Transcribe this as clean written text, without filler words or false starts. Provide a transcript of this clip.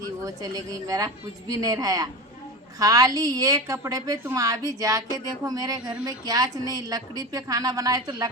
वो चले गई, मेरा कुछ भी नहीं रहा। खाली ये कपड़े पे तुम अभी जाके देखो, मेरे घर में क्या नहीं। लकड़ी पे खाना बनाए तो।